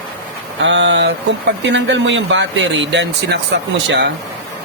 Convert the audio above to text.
Kung pag tinanggal mo yung battery, then sinaksak mo siya,